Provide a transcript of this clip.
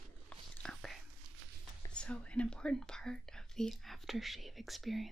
Okay, so an important part of the aftershave experience.